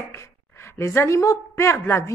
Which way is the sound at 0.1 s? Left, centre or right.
Left.